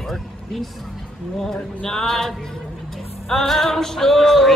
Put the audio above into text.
This one night, I'm sure.